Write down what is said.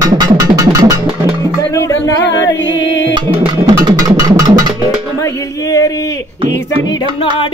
ஈசனிடம் நாடி ஏறுமயில் ஏறி ஈசனிடம் நாடி.